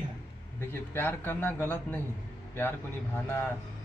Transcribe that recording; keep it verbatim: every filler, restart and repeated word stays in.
देखिए, प्यार करना गलत नहीं है, प्यार को निभाना।